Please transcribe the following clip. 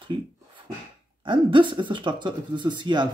3, 4. And this is the structure. If this is C alpha.